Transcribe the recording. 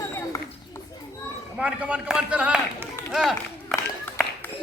कमान कमान कमान, चल. हा हा.